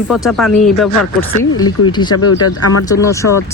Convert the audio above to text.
পচা পানি ব্যবহার করছি লিকুইড হিসাবে, ওইটা আমার জন্য সহজ।